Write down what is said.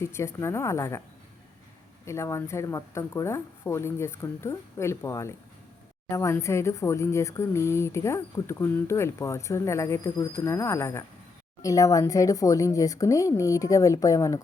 Stitch చేస్తున్నానో అలాగా ఇలా వన్ సైడ్ మొత్తం కూడా ఫోల్డింగ్ చేసుకుంటూ వెళ్ళిపోవాలి. ఇలా one side folding చేసుకుని నీట్గా కుట్టుకుంటూ వెళ్ళిపోవాలి. చూడండి ఎలాగైతే కుడుతున్నానో అలాగా. ఇలా one side folding చేసుకుని నీట్గా వెళ్ళిపోయామనుకో.